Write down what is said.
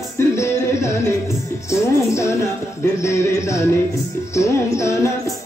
दिर दाने, तोम ताना दिर दाने, तोम ताना।